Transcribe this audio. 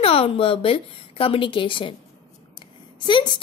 Nonverbal communication. Since